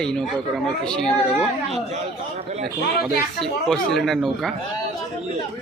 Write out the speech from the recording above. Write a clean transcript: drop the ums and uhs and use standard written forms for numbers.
এই নৌকা করে আমরা ফিশিংয়ে বেরোবো। দেখুন আমাদের 4 সিলিন্ডার নৌকা।